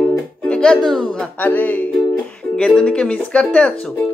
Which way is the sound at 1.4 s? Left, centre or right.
Left.